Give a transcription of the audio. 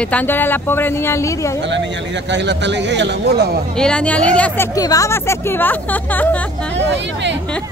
Gritándole a la pobre niña Lidia. A la niña Lidia casi la taleguea la bola, va. Y la niña Lidia se esquivaba, se esquivaba.